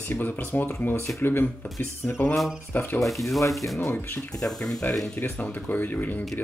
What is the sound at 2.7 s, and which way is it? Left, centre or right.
Speech, left.